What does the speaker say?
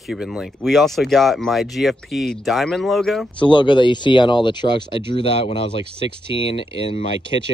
Cuban link. We also got my GFP diamond logo. It's a logo that you see on all the trucks. I drew that when I was like 16 in my kitchen.